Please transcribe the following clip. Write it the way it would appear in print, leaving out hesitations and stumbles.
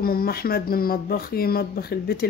ام أحمد من مطبخي، مطبخ البيت.